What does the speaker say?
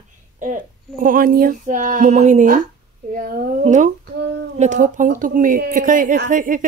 Aw ania mumang i nei em? No? La tho phang tuk mi ekhai ekhai ekhai.